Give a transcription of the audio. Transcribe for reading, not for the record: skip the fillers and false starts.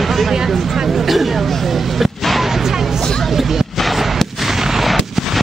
On the anti-tank.